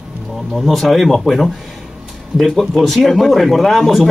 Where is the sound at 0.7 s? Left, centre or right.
Centre.